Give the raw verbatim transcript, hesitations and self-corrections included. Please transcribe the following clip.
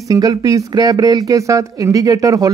Single piece grab rail के साथ, indicator.